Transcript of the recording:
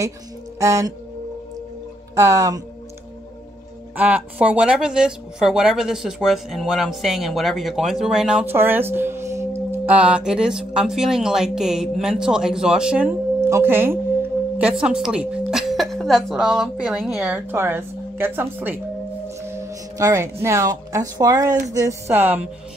And for whatever this is worth and what I'm saying and whatever you're going through right now, Taurus, I'm feeling like a mental exhaustion, okay? Get some sleep. That's what all I'm feeling here, Taurus. Get some sleep. All right. Now, as far as this